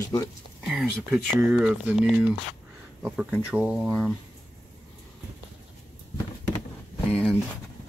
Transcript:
But here's a picture of the new upper control arm and